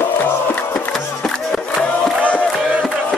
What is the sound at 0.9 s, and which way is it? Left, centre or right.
Music, centre.